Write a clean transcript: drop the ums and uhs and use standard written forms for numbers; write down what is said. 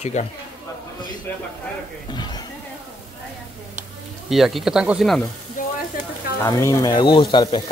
Chica. ¿Y aquí qué están cocinando? Yo voy a hacer pescado. A mí me gusta el pescado.